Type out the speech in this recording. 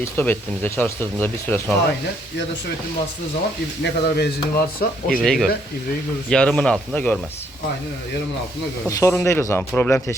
Stop ettiğimizde, çalıştırdığımızda bir süre sonra Aynen. Ya da sürekli bastığı zaman ne kadar benzini varsa o İbreyi şekilde ibreyi görürsün. Yarımın altında görmez. Aynen öyle. Yarımın altında görmez. O sorun değil o zaman. Problem teşkil